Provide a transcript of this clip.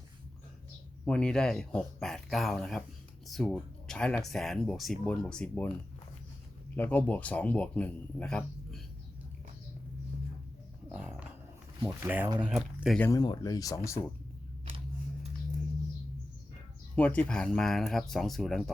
งวดนี้ได้ 6 8 9 นะครับ สูตรใช้หลักแสนบวก 10 บนบวก 10 บน แล้วก็บวก 2 บวก 1 นะครับ หมดแล้วนะครับ เออยังไม่หมดเลยอีก 2 สูตร งวดที่ผ่านมานะครับ 2 สูตรดังต่อ